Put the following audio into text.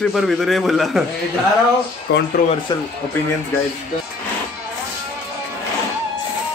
पर भी तो नहीं बोला। जा रहा हूँ। Controversial opinions guys.